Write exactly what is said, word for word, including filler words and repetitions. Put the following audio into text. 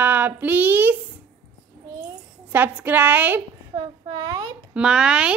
Please Please subscribe subscribe my.